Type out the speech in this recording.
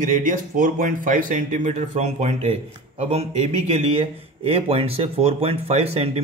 Radius 4.5 centimetre from point A. अब हम AB के लिए ए पॉइंट से 4.5 सेंटीमीटर।